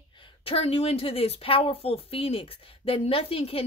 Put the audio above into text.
Turn you into this powerful phoenix that nothing can